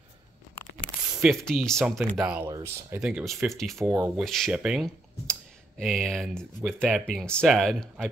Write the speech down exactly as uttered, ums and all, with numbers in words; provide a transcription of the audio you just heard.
fifty something dollars. I think it was fifty-four with shipping. And with that being said, I